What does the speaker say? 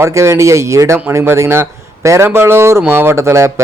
பார்க்க வேண்டிய இடம் அப்படின்னு பார்த்தீங்கன்னா பெரம்பலூர் மாவட்டத்தில்.